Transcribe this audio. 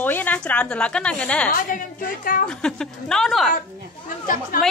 យណាច្រើនសន្លឹកណាគេនេះ ខ្ញុំជួយកោ ណូនោះ ខ្ញុំចាប់។